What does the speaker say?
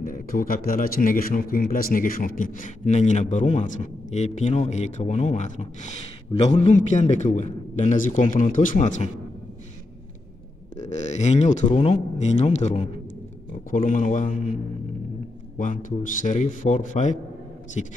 Q capital ኣችን negation of Q implies negation of P እነኚህ ነበሩ ማለት ነው። ይሄ P ነው፣ ይሄ Q ነው ማለት ነው። ለሁሉም P and Q ለእነዚህ component ኦች ማለት ነው። ይሄኛው true ነው፣ ይሄኛውም true ነው። Column 1 1 2 3 4 5 6።